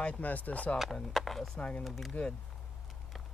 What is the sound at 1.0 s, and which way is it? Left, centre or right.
Speech, centre.